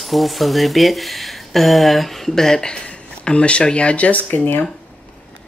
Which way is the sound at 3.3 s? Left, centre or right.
Left.